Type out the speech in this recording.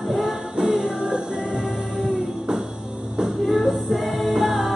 Can't feel a thing. You say.